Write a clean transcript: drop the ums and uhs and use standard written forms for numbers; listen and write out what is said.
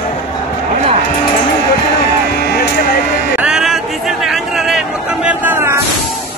అరే diesel tanker రే మొత్తం వెళ్తారా.